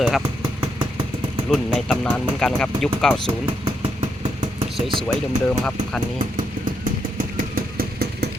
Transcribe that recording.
ครับ รุ่นในตำนานเหมือนกันครับ ยุค 90 สวยๆ เดิมๆครับ คันนี้